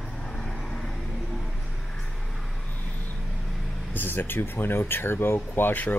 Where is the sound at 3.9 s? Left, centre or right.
Left.